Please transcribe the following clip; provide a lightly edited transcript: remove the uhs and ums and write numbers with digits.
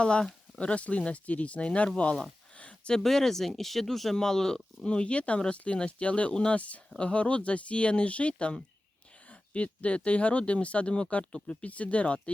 Рослинності різної, нарвала. Це березень, і ще дуже мало, ну, є там рослинності, але у нас город засіяний житом. Під той город, де ми садимо картоплю, під сидерати.